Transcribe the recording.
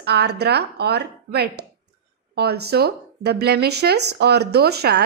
Ardra or wet. Also, the blemishes or doshas